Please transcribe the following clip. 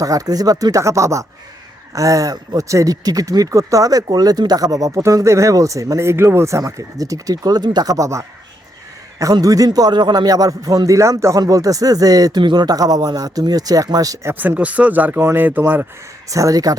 টাকা আটকে দিয়েছি, বা তুমি টাকা পাবা, হচ্ছে টিকিট মিট করতে হবে, করলে তুমি টাকা পাবা। প্রথমে কিন্তু এভাবে বলছে, মানে এগুলো বলছে আমাকে যে টিকিট করলে তুমি টাকা পাবা। এখন 2 দিন পর যখন আমি আবার ফোন দিলাম, তখন বলতেছে যে তুমি কোনো টাকা পাবা না, তুমি হচ্ছে এক মাস অ্যাবসেন্ট করছো, যার কারণে তোমার স্যালারি কাটা।